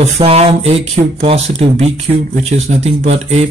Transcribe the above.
The form a cubed positive b cubed, which is nothing but a